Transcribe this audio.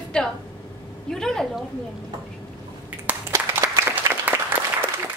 You don't allure me anymore.